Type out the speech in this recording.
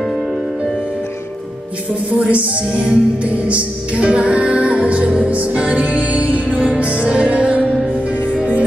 Y fosforescentes caballos marinos harán.